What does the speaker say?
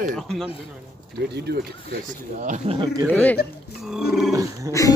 I'm not doing it right now. Good, you do it, Chris. Do it.